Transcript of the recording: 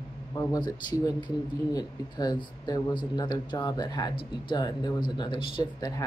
Or was it too inconvenient because there was another job that had to be done? There was another shift that had